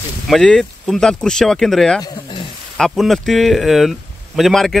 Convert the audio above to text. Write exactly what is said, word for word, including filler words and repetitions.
म्हणजे तुमचं आज कृषी सेवा केंद्र आहे, आपण नसती अं, म्हणजे मार्केट.